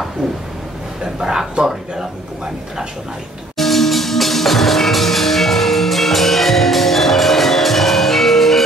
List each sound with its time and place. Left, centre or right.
1.2 s speech: centre
3.5 s music: centre